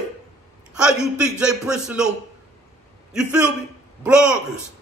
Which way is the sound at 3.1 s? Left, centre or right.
Centre.